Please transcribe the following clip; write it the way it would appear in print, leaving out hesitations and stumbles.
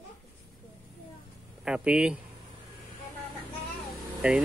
Api. Dan ini.